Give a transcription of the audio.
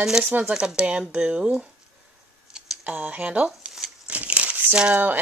And this one's like a bamboo handle. So,